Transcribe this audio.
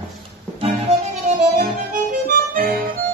(no speech)